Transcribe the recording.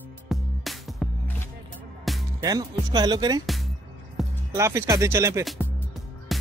उसको हेलो करें, अल्लाह हाफिज़ कर दे, चलें फिर।